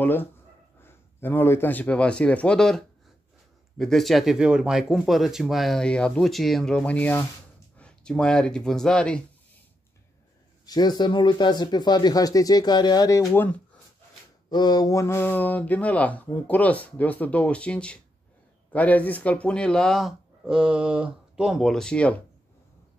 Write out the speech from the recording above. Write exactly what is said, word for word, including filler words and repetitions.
Să nu-l uităm și pe Vasile Fodor. Vedeți ce A T V-uri mai cumpără, ce mai aduce în România, ce mai are de vânzare. Și să nu-l uitați pe Fabi H T C, care are un, uh, un uh, din ăla, un cross de o sută douăzeci și cinci, care a zis că îl pune la uh, tombolă și el.